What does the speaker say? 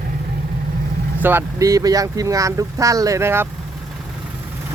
สวัสดีไปยังทีมงานทุกท่านเลยนะครับ